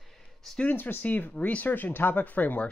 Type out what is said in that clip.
Students receive research and topic frameworks.